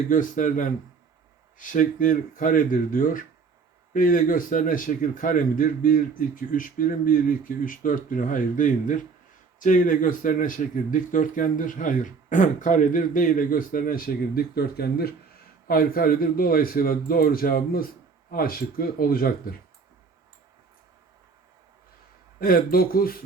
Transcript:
Gösterilen şekil karedir diyor. B ile gösterilen şekil kare midir? 1, 2, 3 birim, 1, 2, 3, 4 birim. Hayır, değildir. C ile gösterilen şekil dikdörtgendir. Hayır, karedir. D ile gösterilen şekil dikdörtgendir. Hayır, karedir. Dolayısıyla doğru cevabımız A şıkkı olacaktır. Evet, 9.